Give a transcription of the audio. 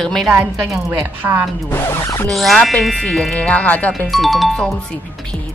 ไม่ได้นี่ก็ยังแหวะผ้ามอยู่ เนื้อเป็นสีอันนี้นะคะ จะเป็นสีส้มๆสีพีช